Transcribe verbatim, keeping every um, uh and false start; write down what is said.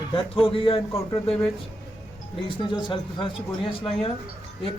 ڈیتھ ہو گئی ہے انکاؤنٹر دے وچ۔ پولیس نے جو سیلف ڈیفنس چ گولیاں چلائیاں، اک۔